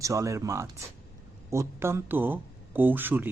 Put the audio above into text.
জলের মাছ, অত্যন্ত কৌশলী।